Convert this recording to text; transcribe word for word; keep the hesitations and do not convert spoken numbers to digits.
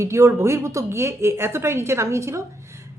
ভিডিওর বহির্ভূত গিয়ে এ এতটাই নিচে নামিয়েছিল।